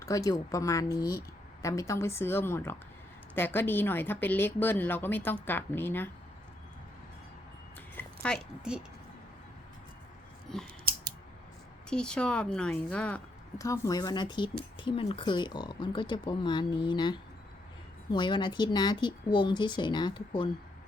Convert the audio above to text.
ก็อยู่ประมาณนี้ แต่ไม่ต้องไปซื้อหมดหรอก แต่ก็ดีหน่อยถ้าเป็นเลขเบิ้ลเราก็ไม่ต้องกลับนี้นะ ถ้า ที่ชอบหน่อยก็ถ้าหวยวันอาทิตย์ที่มันเคยออกมันก็จะประมาณนี้นะ หวยวันอาทิตย์นะที่วงเฉยๆนะทุกคน